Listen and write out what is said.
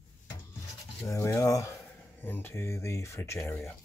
There we are, into the fridge area.